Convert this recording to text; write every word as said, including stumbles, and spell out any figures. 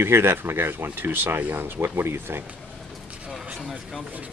You hear that from a guy who's won two Cy Youngs. What, what do you think? Oh, it's a nice compliment.